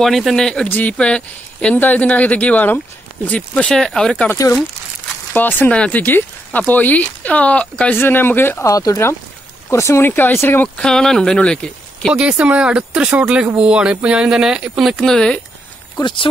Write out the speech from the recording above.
പോവാണെങ്കിൽ തന്നെ ഒരു ജീപ്പ് എന്തായാലും ഇതിനകത്തേക്ക് വേണം. ജീപ്പ് പക്ഷേ അവർ കടത്തിവിടും, പാസ് ഉണ്ട് അതിനകത്തേക്ക്. അപ്പോൾ ഈ കാഴ്ച തന്നെ നമുക്ക് തുടരാം. കുറച്ചും കൂടി കാഴ്ചയൊക്കെ നമുക്ക് കാണാനുണ്ട് അതിനുള്ളിലേക്ക്. അപ്പോൾ കേസ് നമ്മൾ അടുത്തൊരു ഷോട്ടിലേക്ക് പോവുകയാണ്. ഇപ്പൊ ഞാൻ തന്നെ ഇപ്പൊ നിൽക്കുന്നത് കുറച്ച്.